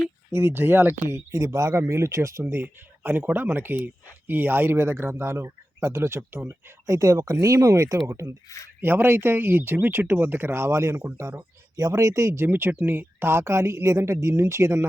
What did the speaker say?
ఇది జయాలకి ఇది బాగా మేలు చేస్తుంది అని కూడా మనకి ఈ ఆయుర్వేద గ్రంథాలు పెద్దలు చెప్తూ ఉన్నాయి. అయితే ఒక నియమం అయితే ఒకటి ఉంది. ఎవరైతే ఈ జమ్మి చెట్టు వద్దకు రావాలి అనుకుంటారో, ఎవరైతే ఈ జమ్మి చెట్టుని తాకాలి లేదంటే దీని నుంచి ఏదన్నా.